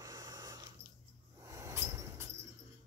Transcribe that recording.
(no speech)